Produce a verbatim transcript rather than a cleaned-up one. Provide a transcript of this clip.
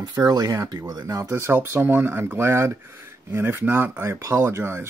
I'm fairly happy with it. Now, if this helps someone, I'm glad. And if not, I apologize.